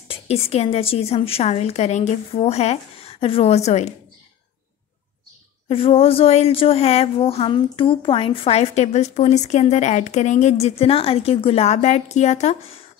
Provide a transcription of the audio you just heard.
इसके अंदर चीज़ हम शामिल करेंगे वो है रोज़ ऑयल। रोज़ ऑयल जो है वो हम 2.5 टेबलस्पून इसके अंदर ऐड करेंगे। जितना अर्क़ गुलाब ऐड किया था।